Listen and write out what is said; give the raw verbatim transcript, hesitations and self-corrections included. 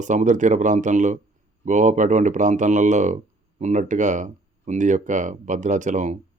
సముద్ర తీర ప్రాంతంలో గోవా అటువంటి ప్రాంతాలలో ఉన్నట్టుగా ఉంది ఈ యొక్క భద్రాచలం.